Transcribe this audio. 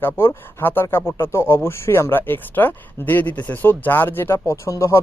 কাপড়, হাতার কাপড়টা তো অবশ্যই আমরা এক্সট্রা দিয়ে দিতেছি। সো যার যেটা পছন্দ হবে।